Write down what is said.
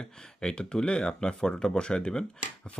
এইটা তুলে আপনার ফটোটা বসায় দিবেন।